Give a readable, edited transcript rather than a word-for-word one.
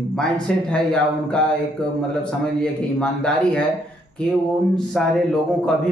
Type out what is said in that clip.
Mindset है या उनका एक मतलब समझ लीजिए कि ईमानदारी है कि उन सारे लोगों का भी।